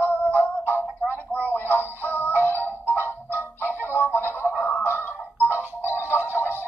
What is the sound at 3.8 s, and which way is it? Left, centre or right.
Music, left.